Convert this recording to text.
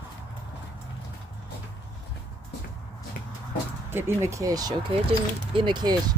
Get in the cage, okay, Jimmy? In the cage.